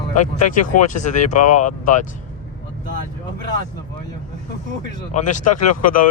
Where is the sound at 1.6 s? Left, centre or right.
Left.